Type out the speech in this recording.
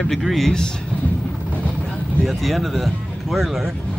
Degrees at the end of the twirler.